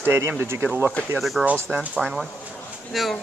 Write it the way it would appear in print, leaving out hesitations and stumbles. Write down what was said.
Stadium, did you get a look at the other girls then, finally? No.